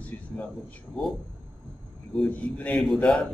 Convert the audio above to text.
수 있을 만큼 주고, 그리고 2분의 1보다.